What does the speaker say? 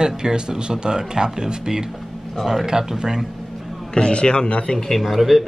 It pierced, it was with a captive bead, or a captive ring. Because you see how nothing came out of it?